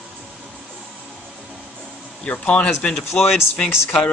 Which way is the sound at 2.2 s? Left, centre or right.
Left.